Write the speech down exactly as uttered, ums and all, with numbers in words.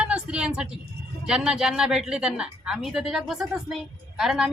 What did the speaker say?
ना स्त्रियांसाठी, ज्यांना ज्यांना भेटले त्यांना. आम्ही तर त्याच्यात बसतच नाही, कारण आम्ही.